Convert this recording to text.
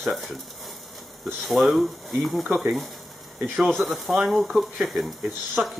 Exception. The slow, even cooking ensures that the final cooked chicken is succulent.